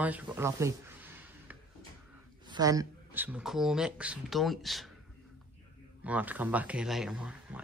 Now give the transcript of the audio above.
We've got a lovely Fendt, some McCormick, some Deutz. Might have to come back here later, might